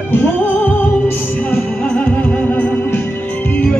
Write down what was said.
Kung sa